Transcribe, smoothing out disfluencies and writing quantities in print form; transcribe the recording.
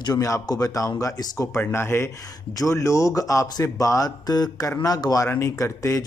जो मैं आपको बताऊंगा इसको पढ़ना है। जो लोग आपसे बात करना गवारा नहीं करते।